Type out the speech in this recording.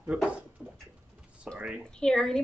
Oops. Sorry. Here,